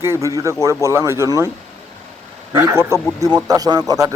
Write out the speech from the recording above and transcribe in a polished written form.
এই ভিডিওটা করে বললাম এই জন্যই, তিনি কত বুদ্ধিমত্তার সঙ্গে কথাটা।